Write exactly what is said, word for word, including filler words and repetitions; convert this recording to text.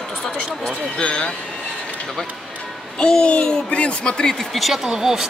Достаточно быстрее. Да. Давай. О, блин, смотри, ты впечатал его в